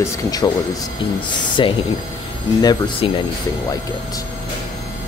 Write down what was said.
This controller is insane. Never seen anything like it.